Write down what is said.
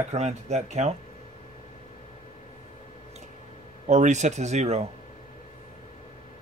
Decrement that count or reset to 0.